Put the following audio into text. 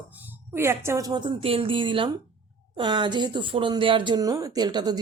ওই 1 চামচ মতন তেল দিয়ে দিলাম, যেহেতু ফোড়ন দেওয়ার জন্য তেলটা তো।